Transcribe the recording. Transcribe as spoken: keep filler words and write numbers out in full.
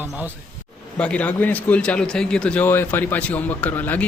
આવશે. બાકી રાઘવીની સ્કૂલ ચાલુ થઈ ગઈ, તો જો એ ફરી પાછી હોમવર્ક કરવા લાગી.